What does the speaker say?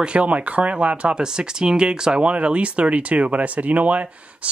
My current laptop is 16 gigs, so I wanted at least 32, but I said, you know what?